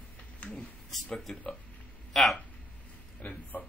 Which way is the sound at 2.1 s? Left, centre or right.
Centre.